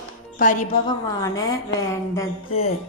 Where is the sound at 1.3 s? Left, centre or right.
Centre.